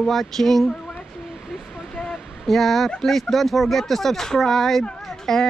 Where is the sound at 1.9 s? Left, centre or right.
Centre.